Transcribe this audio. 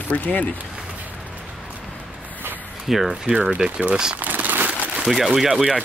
Free candy. You're ridiculous. We got.